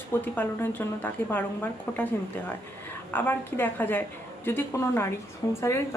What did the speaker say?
প্রতিপালনের জন্য তাকে বারংবার খোঁটা শুনতে হয়। আবার কি দেখা যায়, যদি কোনো নারী সংসারের।